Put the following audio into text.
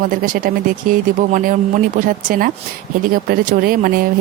তোমাদেরকে সেটা আমি দেখিয়েই দেবো। মানে মনি পোষাচ্ছে না হেলিকপ্টারে চড়ে, মানে।